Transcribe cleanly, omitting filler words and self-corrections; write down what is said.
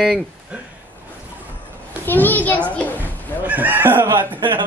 Hit me against you.